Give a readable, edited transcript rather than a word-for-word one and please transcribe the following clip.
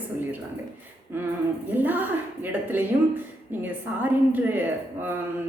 சொல்லிடுறாங்க. எல்லா இடத்துலையும் நீங்கள் சாரின்ற.